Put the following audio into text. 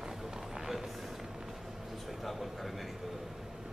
Un spectacol care merită.